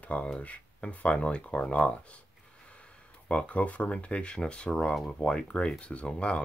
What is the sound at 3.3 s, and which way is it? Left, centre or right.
Speech, left.